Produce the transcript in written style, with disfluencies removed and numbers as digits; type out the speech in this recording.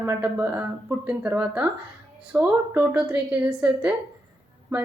అనమాట పుట్టిన తర్వాత. So 2 to 3 kgs అయితే.